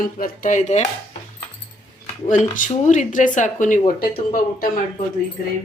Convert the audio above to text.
ಬರ್ತಾ ಇದೆ. ಒಂಚೂರು ಇದ್ದರೆ ಸಾಕು, ನೀವು ಹೊಟ್ಟೆ ತುಂಬ ಊಟ ಮಾಡ್ಬೋದು ಈ ಗ್ರೇವಿ.